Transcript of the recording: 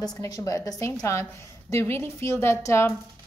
This connection, but at the same time, they really feel that